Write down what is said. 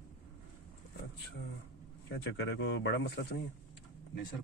अच्छा, क्या चक्कर है? कोई बड़ा मसला तो नहीं है? नहीं सर।